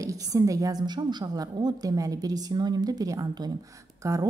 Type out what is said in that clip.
İkisini də yazmışam uşaqlar. O deməli biri sinonimdir, biri antonim.